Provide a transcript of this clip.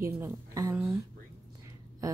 យើងនឹងអាំង។